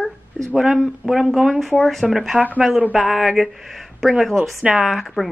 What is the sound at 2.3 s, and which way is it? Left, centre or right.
Speech, right.